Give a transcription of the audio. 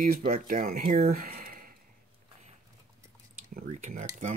These back down here. Reconnect them.